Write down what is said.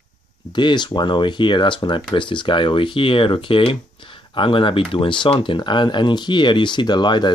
This one over here, that's when I press this guy over here, okay? I'm gonna be doing something. And in here, you see the light that